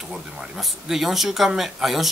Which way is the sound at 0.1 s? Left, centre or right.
Centre.